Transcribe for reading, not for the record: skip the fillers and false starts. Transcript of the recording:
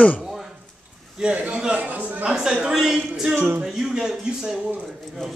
One. Yeah, you got. I'm gonna say 3, 2, and you say 1 and go.